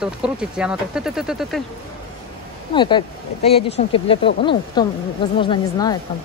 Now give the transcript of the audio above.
Вот крутите, оно так ты-ты-ты-ты-ты. Ну, это я, девчонки, для того, ну, кто, возможно, не знает там.